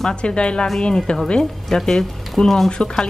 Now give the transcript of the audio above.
মাছের গায়ে লাগিয়ে নিতে হবে যাতে কোনো অংশ খালি।